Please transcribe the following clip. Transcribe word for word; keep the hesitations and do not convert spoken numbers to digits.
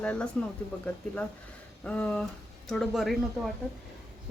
हलायलाच नव्हती बघत. तिला अं, थोडं बरंही नव्हतं वाटत.